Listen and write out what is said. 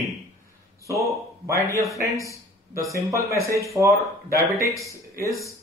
So, my dear friends, the simple message for diabetics is